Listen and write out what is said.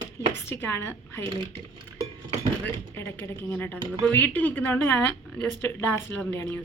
ലിപ്സ്റ്റിക്കാണ് highlight. അത് ഇടയ്ക്കിടയ്ക്ക് ഇങ്ങനെ ഇട്ടാൽ. ഇപ്പോൾ വീട്ടിൽ നിൽക്കുന്നതുകൊണ്ട് ഞാൻ ജസ്റ്റ് ഡാസ്ലറിന്റെയാണ് യൂസ്.